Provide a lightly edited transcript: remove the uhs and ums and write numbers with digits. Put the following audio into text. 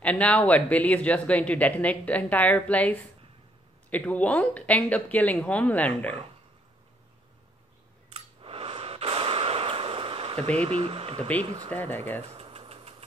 And now what? Billy is just going to detonate the entire place? It won't end up killing Homelander. The baby's dead, I guess.